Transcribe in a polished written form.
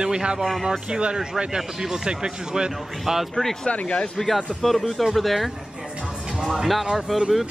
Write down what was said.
Then we have our marquee letters right there for people to take pictures with. It's pretty exciting, guys. We got the photo booth over there. Not our photo booth.